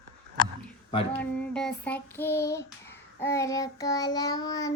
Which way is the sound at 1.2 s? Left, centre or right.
Centre.